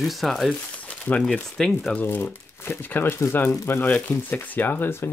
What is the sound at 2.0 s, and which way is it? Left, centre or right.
Speech, left.